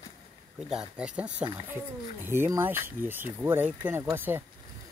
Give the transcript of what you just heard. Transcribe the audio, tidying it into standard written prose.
Cuidado, presta atenção. Fica, ri, mas e segura aí que o negócio é.